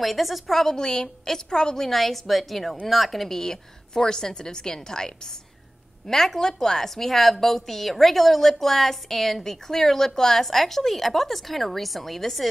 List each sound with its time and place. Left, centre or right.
0.0 s speech: centre
0.7 s a woman's voice: left
1.9 s speech: centre
3.3 s a woman's voice: centre
6.0 s a woman's voice: centre